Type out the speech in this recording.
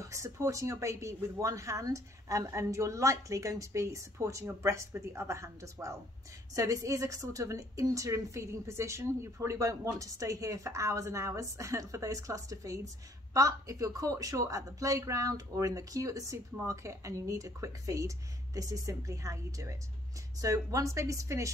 Supporting your baby with one hand, and you're likely going to be supporting your breast with the other hand as well. So this is a sort of an interim feeding position. You probably won't want to stay here for hours and hours for those cluster feeds, but if you're caught short at the playground or in the queue at the supermarket and you need a quick feed, this is simply how you do it. So once baby's finished